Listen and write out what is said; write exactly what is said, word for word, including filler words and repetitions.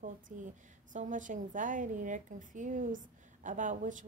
So much anxiety, they're confused about which